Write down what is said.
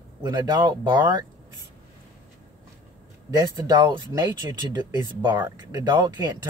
When a dog barks, that's the dog's nature to do is bark. The dog can't